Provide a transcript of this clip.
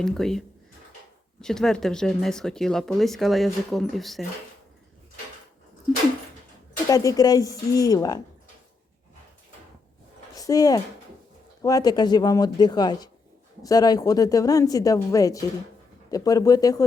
Четверте вже не схотіла, полиськала язиком і все. Яка ти красива. Все, хватить, каже, вам віддихати. В сарай ходите вранці да ввечері. Тепер будете ходити.